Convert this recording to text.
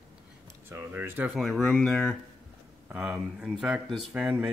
So there's definitely room there. In fact, this fan may